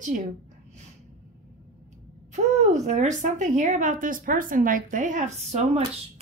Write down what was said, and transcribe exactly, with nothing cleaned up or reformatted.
You. Whew, there's something here about this person. Like, they have so much.